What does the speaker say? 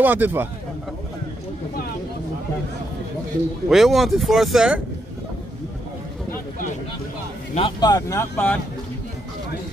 Want it for? What you want it for, sir? Not bad, not bad.